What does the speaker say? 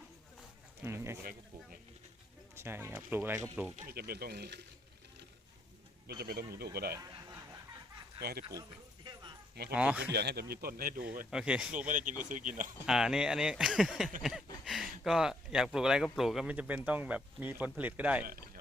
อืม ปลูกอะไรก็ปลูกไง ใช่ครับปลูกอะไรก็ปลูก ไม่จำเป็นต้องมีลูกก็ได้ก็ให้ได้ปลูกมันคนปลูกทุเรียนให้แต่มีต้นให้ดูไว้ โอเค ลูกไม่ได้กินก็ซื้อกินเอา นี่อันนี้ ก็อยากปลูกอะไรก็ปลูกก็ไม่จำเป็นต้องแบบมีผลผลิตก็ได้ ใช่ครับ